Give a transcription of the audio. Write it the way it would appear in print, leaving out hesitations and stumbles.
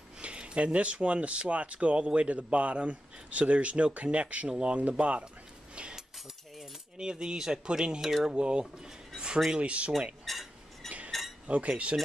And this one, the slots go all the way to the bottom, so there's no connection along the bottom. Okay, and any of these I put in here will freely swing. Okay, so